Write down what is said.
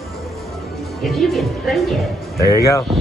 If you can think it. There you go.